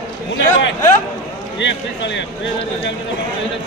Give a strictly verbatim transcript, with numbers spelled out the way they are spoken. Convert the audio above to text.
મુનાભાઈ, એક પિસ્તાળીસ, બે હજાર ચાર.